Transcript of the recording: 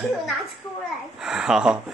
衣服拿出来。好。